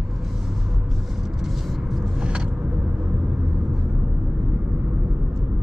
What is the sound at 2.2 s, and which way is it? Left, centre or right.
Vehicle, centre.